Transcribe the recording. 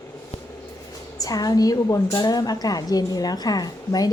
เช้านี้อุบลก็เริ่มอากาศเย็นอีกแล้วค่ะไม่